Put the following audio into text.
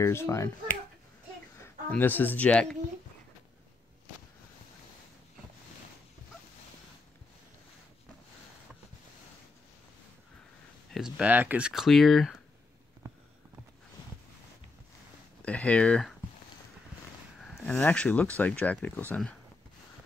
Is fine. And this is Jack. His back is clear. The hair. And it actually looks like Jack Nicholson.